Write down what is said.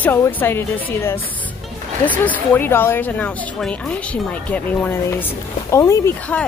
So excited to see this. This was $40 and now it's $20. I actually might get me one of these. Only because